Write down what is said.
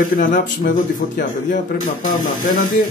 Πρέπει να ανάψουμε εδώ τη φωτιά, παιδιά. Πρέπει να πάμε απέναντι.